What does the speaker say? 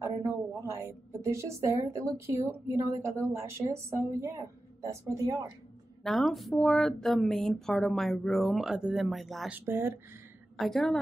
I don't know why, but they're just there. They look cute. You know, they got little lashes. So yeah, that's where they are. Now for the main part of my room, other than my lash bed, I got a lot.